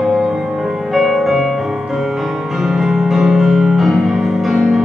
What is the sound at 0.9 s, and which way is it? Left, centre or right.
Music, centre.